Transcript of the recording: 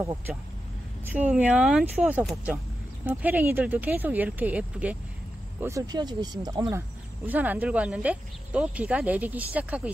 걱정, 추우면 추워서 걱정. 패랭이들도 계속 이렇게 예쁘게 꽃을 피워주고 있습니다. 어머나, 우산 안 들고 왔는데 또 비가 내리기 시작하고.